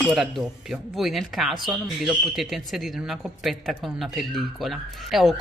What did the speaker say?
Suo raddoppio. Voi nel caso non vi lo potete inserire in una coppetta con una pellicola o